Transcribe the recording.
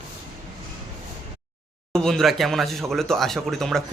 বন্ধুরা, কেমন আছো সকলে? তো আশা করি তোমরা।